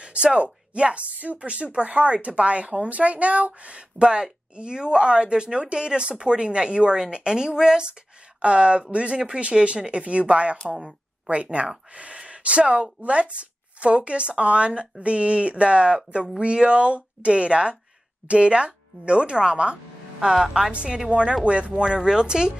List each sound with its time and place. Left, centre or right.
0.0 s a woman's voice: right
20.7 s a woman's voice: right